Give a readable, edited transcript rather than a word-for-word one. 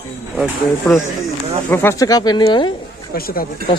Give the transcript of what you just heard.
Okay, ఇప్పుడు first కాపు ఎన్ని? First copy.